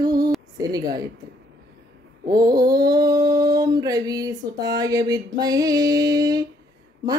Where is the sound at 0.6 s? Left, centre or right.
Centre.